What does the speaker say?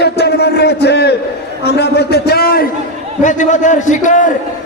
চলমান রয়েছে। আমরা বলতে চাই, প্রতিবাদের শিকড়।